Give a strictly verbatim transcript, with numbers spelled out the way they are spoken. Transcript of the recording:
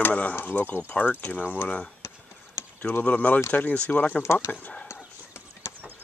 I'm at a local park and I'm gonna do a little bit of metal detecting and see what I can find.